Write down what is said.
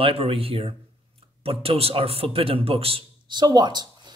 Library here, but those are forbidden books. So what?